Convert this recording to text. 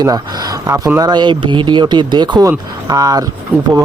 না। আপনারা এই ভিডিওটি দেখুন আর উপভোগ।